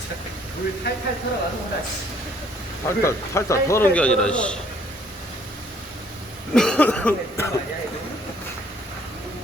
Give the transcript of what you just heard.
물 탈탈 털어가서 씨. 탈탈 탈탈 터는 게 아니라 씨. 아니야 이거?